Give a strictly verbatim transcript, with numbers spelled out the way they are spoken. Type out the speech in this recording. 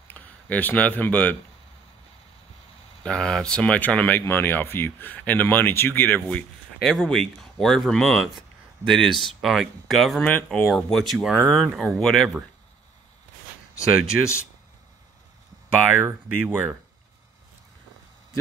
It's nothing but uh, somebody trying to make money off you, and the money that you get every week, every week or every month that is like government or what you earn or whatever. So just buyer beware.